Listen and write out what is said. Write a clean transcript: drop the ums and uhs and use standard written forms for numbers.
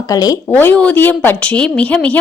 மக்களே, ஓய்வூதியம் பற்றி மிக மிக